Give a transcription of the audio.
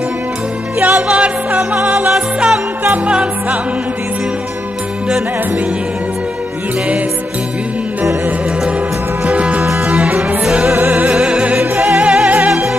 Yalvarsam, ağlasam, kapansam dizine, döner miyiz yine eski günlere? Söyle.